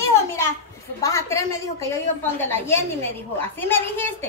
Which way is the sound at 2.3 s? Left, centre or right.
Centre.